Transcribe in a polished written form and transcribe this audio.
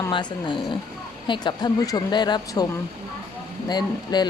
มาเสนอให้กับท่านผู้ชมได้รับชม ในห